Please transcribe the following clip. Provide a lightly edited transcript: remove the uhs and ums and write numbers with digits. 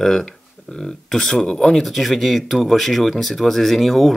Oni totiž vidí tu vaši životní situaci z jiného úhlu.